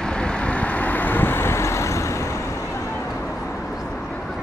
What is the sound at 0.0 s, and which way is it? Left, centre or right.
Vehicle, centre.